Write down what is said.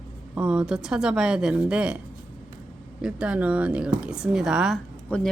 더 찾아봐야 되는데 일단은 이렇게 있습니다. 꽃.